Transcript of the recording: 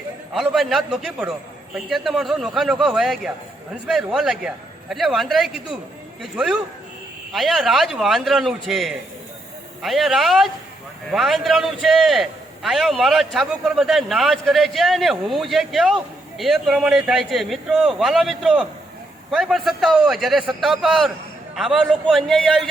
હાલો ભાઈ, નાત નોખી પડો. પંચાયતના માણસો નોખા નોખા વયા ગયા. હંસભાઈ રોવા લાગ્યા. એટલે વાંદરાએ કીધું કે જોયું, અહીંયા રાજ વાંદરાનું છે, અહીંયા રાજ વાંદરાનું છે, અહીંયા મારા છાબુક પર બધા નાચ કરે છે અને હું જે કહું એ પ્રમાણે થાય છે. મિત્રો, વાલા મિત્રો, કોઈ પણ સત્તા હોય, જ્યારે સત્તા પર આવા લોકો અન્યાય આવી.